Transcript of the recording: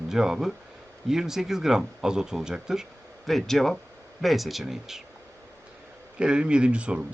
Cevabı 28 gram azot olacaktır ve cevap B seçeneğidir. Gelelim 7. sorumuza.